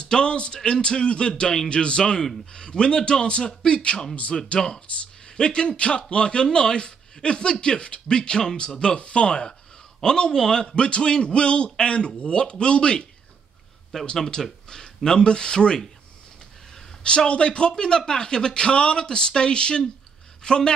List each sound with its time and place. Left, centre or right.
0.0 s speech: left
4.6 s speech: left
14.1 s speech: centre
17.3 s speech: left